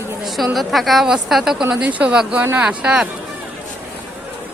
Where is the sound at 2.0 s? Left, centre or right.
Centre.